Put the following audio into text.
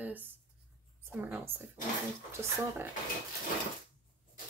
This somewhere else. I feel like I just saw that.